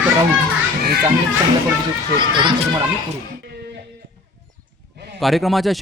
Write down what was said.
राहू आणि चांगले चांगल्या क्वालिटीचे वृक्ष तुम्हाला आम्ही पुरवू. कार्यक्रमाच्या.